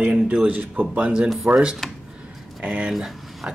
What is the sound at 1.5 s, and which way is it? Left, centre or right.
Speech, right.